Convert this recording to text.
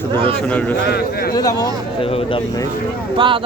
শুধু রসুন আর রসুন, এভাবে দাম নেই।